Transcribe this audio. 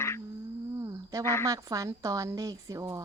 แต่ว่ามักฝันตอนเลขสิออก